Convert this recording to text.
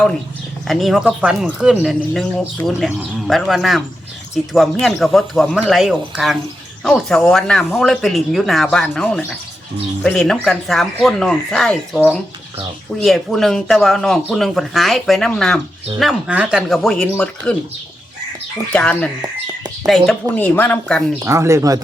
นี่ อันนี้เขาก็ฝันเมื่อคืนเนี่ยนี่ 160 เนี่ย ฝันว่าน้ำสิท่วมเฮียนก็บ่ท่วม มันไหลออกข้าง เฮาสะออนน้ำ เฮาเลยไปเล่นอยู่หน้าบ้านเฮานั่นน่ะ ไปเล่นนำกันสามคน น้องชายสอง ครับ ผู้ใหญ่ผู้หนึ่ง แต่ว่าน้องผู้หนึ่งเพิ่นหายไปนำน้ำ นำหากันก็บ่เห็นหมดคืน ผู้จานนั่น ได้แต่ผู้นี้มานำกันนี่ เอาเลขหน่อย